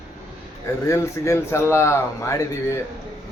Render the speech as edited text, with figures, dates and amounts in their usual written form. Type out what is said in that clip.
Reels ಗೀಲ್ಸ್ ಎಲ್ಲ ಮಾಡಿದೀವಿ.